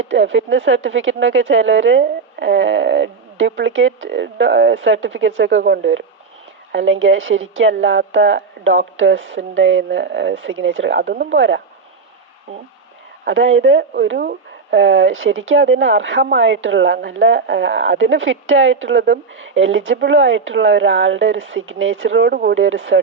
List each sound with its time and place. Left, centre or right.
0.0 s speech: right
13.2 s speech: right